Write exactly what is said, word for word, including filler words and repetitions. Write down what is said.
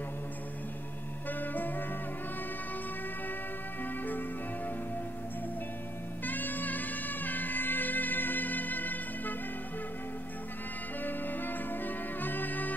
(no speech)